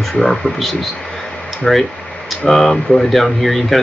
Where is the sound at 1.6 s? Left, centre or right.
Centre.